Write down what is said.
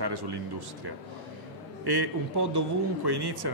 Sull'industria. E un po' dovunque iniziano.